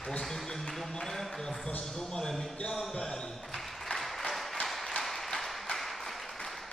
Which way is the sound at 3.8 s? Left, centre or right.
Centre.